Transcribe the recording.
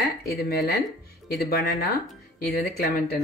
இது மெலன், இது பனானா, இது வந்து கிளமெண்டைன்.